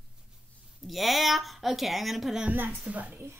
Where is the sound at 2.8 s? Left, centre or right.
Right.